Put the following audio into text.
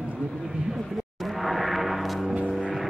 Lo que necesita el